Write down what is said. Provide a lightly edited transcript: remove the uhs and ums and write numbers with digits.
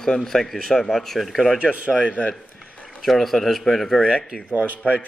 Thank you so much. And could I just say that Jonathan has been a very active vice patron.